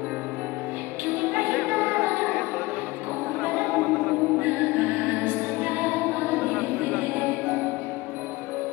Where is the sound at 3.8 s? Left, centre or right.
Left.